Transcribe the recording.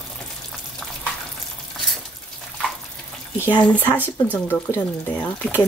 이게 한 40분 정도 끓였는데요. 이렇게.